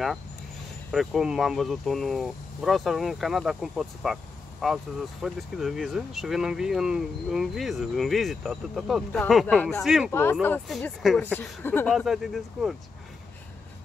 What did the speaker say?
Precum am văzut unul, vreau să ajung în Canada, cum pot să fac? Altul zis, fă, deschide viză și vin în vizită, atâta tot. Da. După asta Simplu, nu? O să te descurci. După asta te descurci.